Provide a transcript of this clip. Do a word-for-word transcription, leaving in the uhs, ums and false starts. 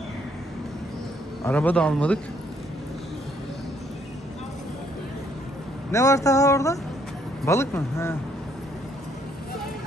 Araba da almadık. Ne var Taha orada? Balık mı? He.